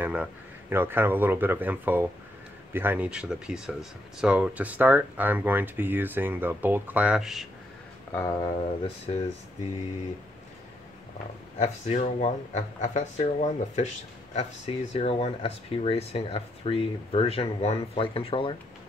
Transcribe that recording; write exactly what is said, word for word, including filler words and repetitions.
And uh, you know, kind of a little bit of info behind each of the pieces. So to start, I'm going to be using the Boldclash. Uh, this is the um, F zero one, F, F S zero one, the Fish F C zero one S P Racing F three version one flight controller.